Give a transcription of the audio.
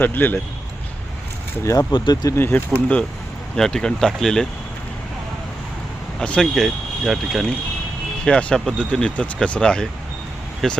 सडलेले आहेत. तर या पद्धतीने हे कुंड या ठिकाणी टाकलेले आहेत, असंख्य आहेत या ठिकाणी. हे अशा पद्धतीने इथंच कचरा आहे. हे.